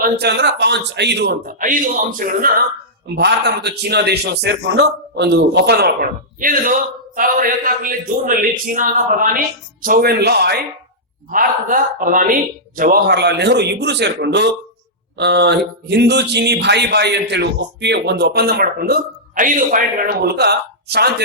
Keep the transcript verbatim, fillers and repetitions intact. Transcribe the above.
ಪಂಚ ಅಂದ್ರ ಪಾಂಚ್, ಐದು ಅಂತ. ಐದು ಅಂಶಗಳನ್ನ ಭಾರತ ಮತ್ತು ಚೀನಾ ದೇಶ ಸೇರ್ಕೊಂಡು ಒಂದು ಒಪ್ಪಂದ ಮಾಡ್ಕೊಂಡು. ಏನಿದು? ಸಾವಿರದ ಐವತ್ನಾಲ್ಕರಲ್ಲಿ ಜೂನ್ ನಲ್ಲಿ ಚೀನಾದ ಪ್ರಧಾನಿ ಚೌ ಎನ್ ಲಾಯ್, ಭಾರತದ ಪ್ರಧಾನಿ ಜವಾಹರ್ಲಾಲ್ ನೆಹರು ಇಬ್ಬರು ಸೇರ್ಕೊಂಡು ಆ ಹಿಂದೂ ಚೀನಿ ಭಾಯಿ ಭಾಯಿ ಅಂತೇಳಿ ಒಪ್ಪಿ ಒಂದು ಒಪ್ಪಂದ ಮಾಡಿಕೊಂಡು ಐದು ಪಾಯಿಂಟ್ಗಳ ಮೂಲಕ ಶಾಂತಿ.